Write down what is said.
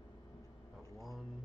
Got one.